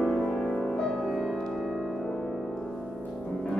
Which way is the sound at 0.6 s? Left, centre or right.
Centre.